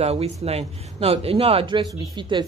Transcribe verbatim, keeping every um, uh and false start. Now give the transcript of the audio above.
Our waistline. Now, you know our dress will be fitted.